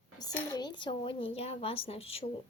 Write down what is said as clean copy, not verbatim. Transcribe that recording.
Всім привіт! Сьогодні я вас навчу.